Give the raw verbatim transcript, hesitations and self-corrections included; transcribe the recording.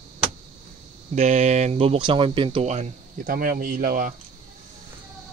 Then, bubuksan ko yung pintuan. Kita mo yung may ilaw ah.